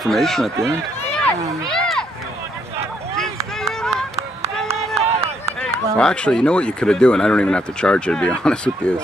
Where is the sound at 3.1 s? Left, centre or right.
Centre.